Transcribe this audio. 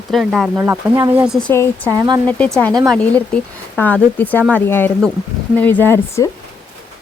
ഉണ്ടായിരുന്നുള്ളൂ. അപ്പം ഞാൻ വിചാരിച്ചു, ഇച്ചായൻ വന്നിട്ട് ഇച്ചായന്റെ മടിയിലിരുത്തി കാത് കുത്തിച്ചാൽ മതിയായിരുന്നു എന്ന് വിചാരിച്ച്.